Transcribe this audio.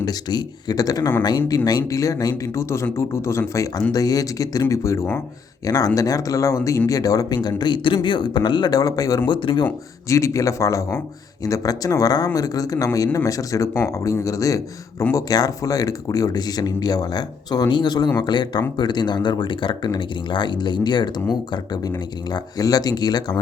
Industry. கிட்டத்தட்ட நம்ம 1990ல் 2002, 2005 அந்த ஏஜுக்கே திரும்பி போயிடுவோம். ஏன்னா அந்த நேரத்துலலாம் வந்து India developing country. திரும்பியும் இப்போ நல்லா டெவலப் ஆகி வரும்போது திரும்பியும் ஜிடிபியெல்லாம் ஃபால் ஆகும். இந்த பிரச்சனை வராமல் இருக்கிறதுக்கு நம்ம என்ன மெஷர்ஸ் எடுப்போம் அப்படிங்கிறது ரொம்ப கேர்ஃபுல்லாக எடுக்கக்கூடிய ஒரு டெசிஷன் இந்தியாவால். ஸோ நீங்கள் சொல்லுங்கள் மக்களே, ட்ரம்ப் எடுத்து இந்த அந்தர்பல்ட்டி கரெக்டுன்னு நினைக்கிறீங்களா, இல்லை இந்தியா எடுத்த மூவ் கரெக்ட் அப்படின்னு நினைக்கிறீங்களா? எல்லாத்தையும் கீழே கமெண்ட்.